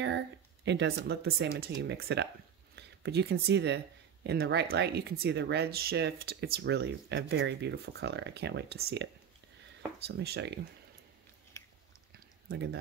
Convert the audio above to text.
It doesn't look the same until you mix it up. But you can see in the right light, you can see the red shift. It's really a very beautiful color. I can't wait to see it. So let me show you. Look at that.